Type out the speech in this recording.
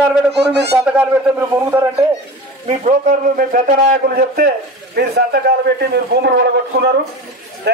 పెట్టకూడదు, మీరు సంతకాలు పెడితే మీరు మునుగుతారంటే మీ బ్రోకర్లు మీ పెద్ద నాయకులు చెప్తే మీరు సంతకాలు పెట్టి మీరు భూములు ఓడగొట్టుకున్నారు.